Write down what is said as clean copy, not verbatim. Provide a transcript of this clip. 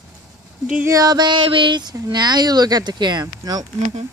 These little babies. Now you look at the cam. Nope.